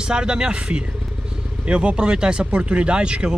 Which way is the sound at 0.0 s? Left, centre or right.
Centre.